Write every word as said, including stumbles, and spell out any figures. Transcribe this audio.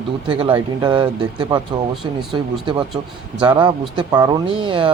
দূর থেকে লাইটিংটা দেখতে পাচ্ছ, অবশ্যই নিশ্চয়ই বুঝতে পারছো। যারা বুঝতে পারোনি।